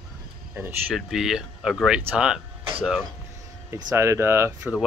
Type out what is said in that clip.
and it should be a great time. So excited for the